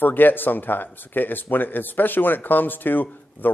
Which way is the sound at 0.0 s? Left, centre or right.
Left.